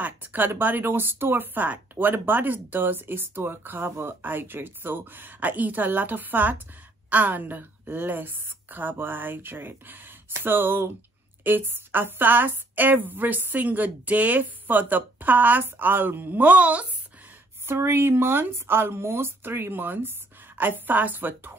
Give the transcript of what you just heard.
Because the body don't store fat. What the body does is store carbohydrates. So I eat a lot of fat and less carbohydrate. So it's a fast every single day for the past almost 3 months. Almost 3 months. I fast for